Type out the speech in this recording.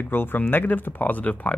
From negative to positive pi.